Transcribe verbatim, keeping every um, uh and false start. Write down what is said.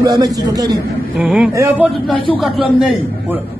Ya mechi tokeni. Mhm. Airport tunashuka tunamnei.